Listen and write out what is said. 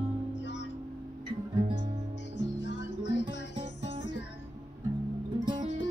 Yawned. And he yawned right by his sister.